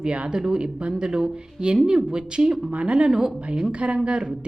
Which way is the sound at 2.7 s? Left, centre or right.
Right.